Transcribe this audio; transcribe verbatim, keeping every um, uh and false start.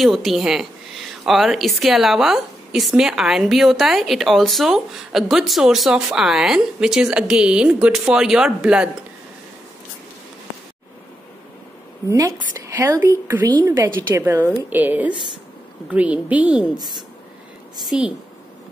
होती हैं और इसके अलावा इसमें आयरन भी होता है। It also a good source of iron which is again good for your blood. Next healthy green vegetable is green beans. See.